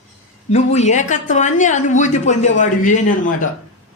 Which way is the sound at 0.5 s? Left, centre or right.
Left.